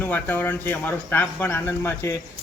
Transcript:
વાતાવરણ છે, અમારો સ્ટાફ પણ આનંદમાં છે.